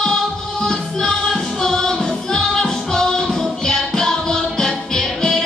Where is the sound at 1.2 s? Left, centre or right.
Centre.